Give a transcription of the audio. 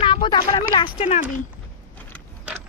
নামবো, তারপর আমি লাস্টে নামি।